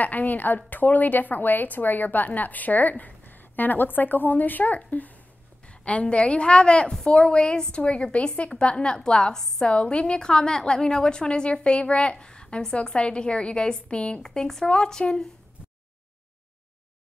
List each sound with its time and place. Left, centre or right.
0.0 s a woman's voice: left
5.7 s a woman's voice: left
14.2 s a woman's voice: centre